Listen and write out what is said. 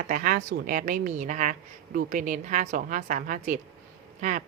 แต่ 50 แอดไม่มีนะคะ ดูไปเน้น 52 53 57 5